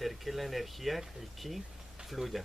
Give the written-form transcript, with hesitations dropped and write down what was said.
Hacer que la energía, el ki, fluya.